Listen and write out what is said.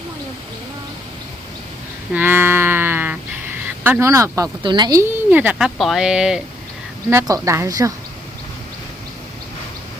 À, anh nó bảo của tụi nó ý nhà đặt cái bỏ nó có đã rồi.